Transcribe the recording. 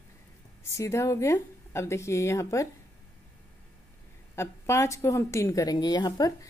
सीधा हो गया। अब देखिए यहाँ पर अब 5 को हम 3 करेंगे यहाँ पर।